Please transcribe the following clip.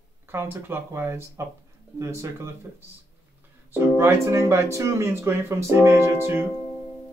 Counterclockwise up the circle of fifths. So brightening by 2 means going from C major to